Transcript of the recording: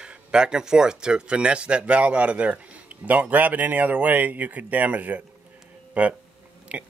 Back and forth to finesse that valve out of there. Don't grab it any other way, you could damage it. But